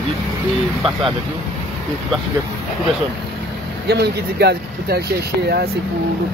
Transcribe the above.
E m pase avèk yo, e ki pa sekrè pou pèsòn. Gen moun ki di gaz pou t al chèche a, se pou.